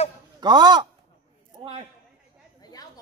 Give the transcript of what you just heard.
Có. 4-2.